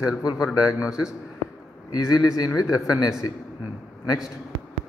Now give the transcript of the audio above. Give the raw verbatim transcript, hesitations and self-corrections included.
Helpful for diagnosis, easily seen with F N A C. Hmm. Next.